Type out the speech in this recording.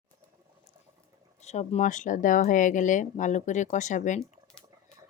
সব মশলা দেওয়া হয়ে গেলে ভালো করে কষাবেন।